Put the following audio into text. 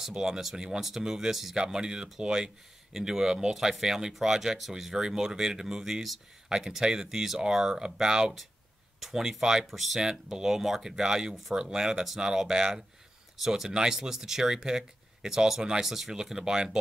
On this one. He wants to move this. He's got money to deploy into a multifamily project, so he's very motivated to move these. I can tell you that these are about 25% below market value for Atlanta. That's not all bad. So it's a nice list to cherry pick. It's also a nice list if you're looking to buy in bulk.